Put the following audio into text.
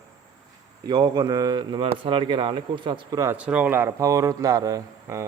Yog'ini, nima, солярка larni ko'rsatib turadi, chiroqlari, поворот lari.